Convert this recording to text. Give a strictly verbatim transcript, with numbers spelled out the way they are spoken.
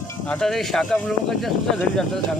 आता ते शाखा प्रमुखांच्या सुद्धा घरी जातात. सांग.